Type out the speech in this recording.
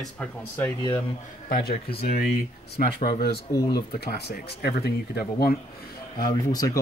Pokemon Stadium, Banjo-Kazooie, Smash Brothers, all of the classics, everything you could ever want. We've also got